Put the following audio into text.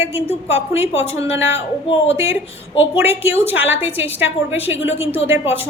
কিন্তু কখনোই পছন্দ না। ওদের ওপরে কেউ চালাতে চেষ্টা করবে সেগুলো কিন্তু ওদের পছন্দ।